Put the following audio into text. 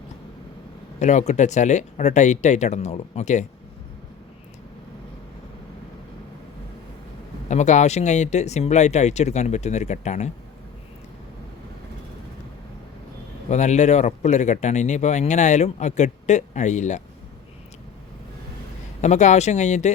ലോക്കിട്ട് വെച്ചാൽ അവിടെ ടൈറ്റായിട്ട് അടന്നോളും. ഓക്കെ, നമുക്ക് ആവശ്യം കഴിഞ്ഞിട്ട് സിമ്പിളായിട്ട് അഴിച്ചെടുക്കാനും പറ്റുന്നൊരു കെട്ടാണ്. അപ്പോൾ നല്ലൊരു ഉറപ്പുള്ളൊരു കെട്ടാണ്. ഇനിയിപ്പോൾ എങ്ങനെയായാലും ആ കെട്ട് അഴിയില്ല. നമുക്ക് ആവശ്യം കഴിഞ്ഞിട്ട്.